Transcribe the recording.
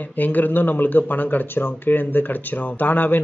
எங்கிருந்தும் நம்மளுக்கு பணம் கிடைச்சிரும், கீழே இருந்து கிடைச்சிரும், தானாவே.